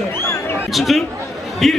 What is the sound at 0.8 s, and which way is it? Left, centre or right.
Speech, centre.